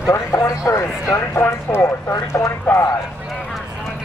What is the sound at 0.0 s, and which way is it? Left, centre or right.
Speech, left.